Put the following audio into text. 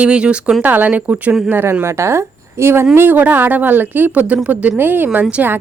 TV చూసుకుంటూ అలానే కూర్చుంటున్నారనమాట. ఇవన్నీ కూడా ఆడవాళ్ళకి పొద్దున పొద్దున్నే మంచి.